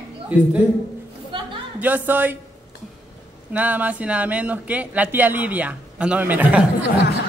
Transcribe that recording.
¿Y usted? Yo soy nada más y nada menos que la tía Lidia. Ah, no me metí.